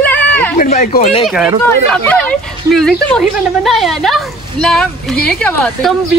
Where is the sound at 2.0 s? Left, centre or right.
Centre.